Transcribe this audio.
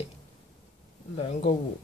兩個弧。